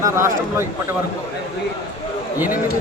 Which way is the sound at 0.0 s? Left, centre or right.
Centre.